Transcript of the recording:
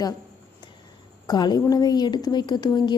காலை உணவை எடுத்து வைக்க துவங்கிய.